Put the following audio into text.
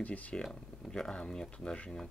Здесь я... А, мне тут даже.